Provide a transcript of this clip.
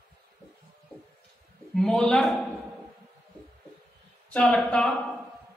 Molar चालकता।